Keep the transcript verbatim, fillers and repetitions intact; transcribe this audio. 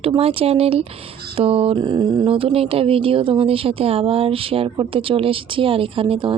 To my channel. তো নতুন একটা ভিডিও তোমাদের সাথে আবার শেয়ার করতে চলে এসেছি। আর এখানে তোমার।